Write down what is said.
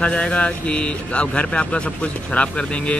जाएगा कि आप घर पे आपका सब कुछ ख़राब कर देंगे।